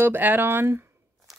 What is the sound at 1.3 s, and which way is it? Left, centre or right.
Crunch, centre.